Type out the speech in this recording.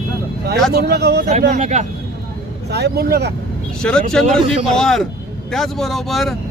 साहेब म्हणू नका हो त्यांना. साहेब म्हणू नका. शरदचंद्रजी पवार, त्याचबरोबर.